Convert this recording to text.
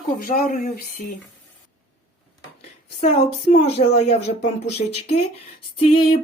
Обжарую всі. Все, обсмажила я вже пампушечки з цієї.